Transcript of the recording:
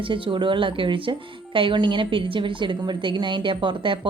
ചൂടുവെള്ളമൊക്കെ ഒഴിച്ച് കൈകൊണ്ട് ഇങ്ങനെ പിരിച്ച് പിരിച്ചെടുക്കുമ്പോഴത്തേക്കിനും അതിന്റെ ആ പുറത്തെ.